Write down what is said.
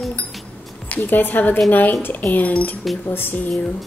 You guys have a good night, and we will see you.